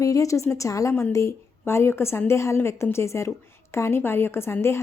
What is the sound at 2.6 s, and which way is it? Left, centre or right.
A woman's voice, left.